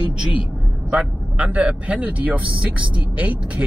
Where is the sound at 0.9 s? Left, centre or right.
Centre.